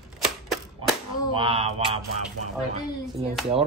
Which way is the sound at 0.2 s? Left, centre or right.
Centre.